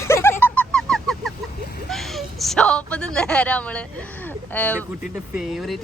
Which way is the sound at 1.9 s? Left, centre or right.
Centre.